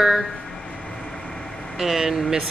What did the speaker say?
And Miss.